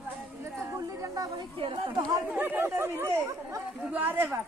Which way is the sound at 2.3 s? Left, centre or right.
Right.